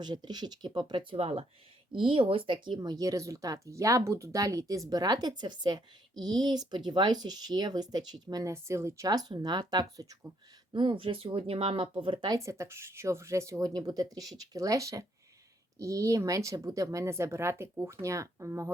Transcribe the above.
Вже трішечки попрацювала. І ось такі мої результати. Я буду далі йти збирати це все і сподіваюся, ще вистачить мене сили часу на таксочку. Ну, вже сьогодні мама повертається, так що вже сьогодні буде трішечки легше і менше буде в мене забирати кухня мого.